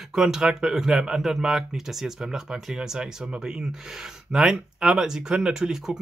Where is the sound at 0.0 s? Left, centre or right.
Centre.